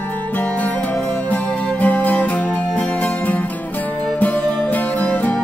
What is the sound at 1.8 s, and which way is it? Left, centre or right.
Music, left.